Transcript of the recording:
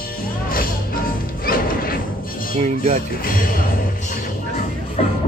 Queen Duchess.